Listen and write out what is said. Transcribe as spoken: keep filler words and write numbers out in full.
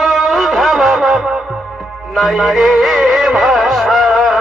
নাই রে ভাষা।